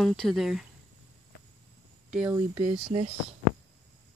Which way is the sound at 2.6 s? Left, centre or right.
Right.